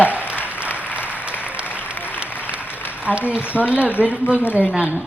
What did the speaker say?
அதை சொல்ல விரும்புகிறேன் நான்.